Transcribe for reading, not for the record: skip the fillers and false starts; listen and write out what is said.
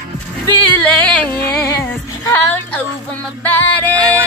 Feelings all over my body.